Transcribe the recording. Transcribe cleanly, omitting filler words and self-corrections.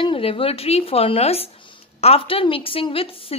In reverberatory furnace after mixing with